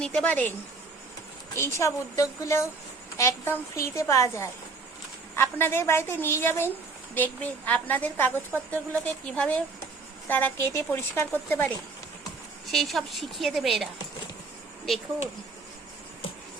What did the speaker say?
নিতে পারেন। এই সব উদ্যোগগুলো একদম ফ্রিতে পাওয়া যায়। আপনাদের বাড়িতে নিয়ে যাবেন, দেখবেন আপনাদের কাগজপত্রগুলোকে কিভাবে তারা কেটে পরিষ্কার করতে পারে, সেই সব শিখিয়ে দেবে এরা। দেখুন।